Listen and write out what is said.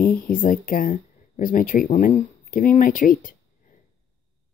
He's like, where's my treat, woman? Give me my treat.